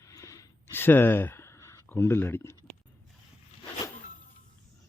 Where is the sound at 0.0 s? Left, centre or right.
Left.